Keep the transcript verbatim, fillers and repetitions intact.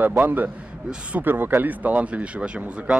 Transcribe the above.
Банда, супер вокалист, талантливейший вообще музыкант.